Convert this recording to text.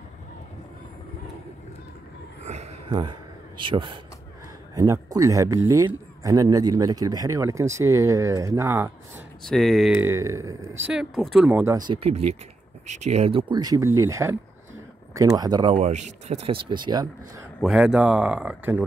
ها شوف هنا كلها بالليل، هنا النادي الملكي البحري، ولكن c'est هنا c'est pour tout le monde، c'est public. شتي هادو كلشي بالليل حال، وكاين واحد الرواج très très spécial. وهذا كان.